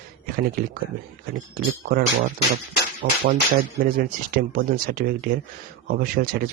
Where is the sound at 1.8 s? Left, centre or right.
Right.